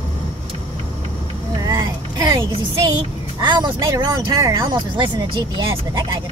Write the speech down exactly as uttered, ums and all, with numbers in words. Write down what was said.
All right, because you see, I almost made a wrong turn. I almost was listening to G P S, but that guy did.